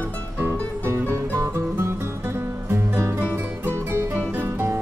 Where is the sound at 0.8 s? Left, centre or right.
Right.